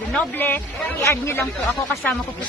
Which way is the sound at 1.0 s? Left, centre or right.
Left.